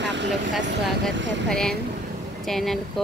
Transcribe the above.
आप लोग का स्वागत है फ्रेंड चैनल को।